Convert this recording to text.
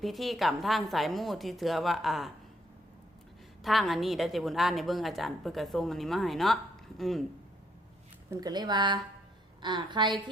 พิธีกรรมทางสายมูที่เถือว่า ทางอันนี้ได้เจบุญอ่านในเบิ่งอาจารย์เพิ่นก็ส่งอันนี้มาให้เนาะ เพิ่นก็เลยว่า ใครท